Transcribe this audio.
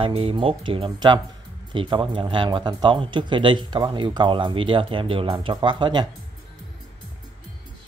21 triệu 500. Thì các bác nhận hàng và thanh toán trước khi đi, các bác yêu cầu làm video thì em đều làm cho các bác hết nha.